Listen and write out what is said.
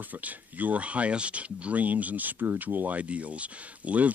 Forfeit your highest dreams and spiritual ideals. Live.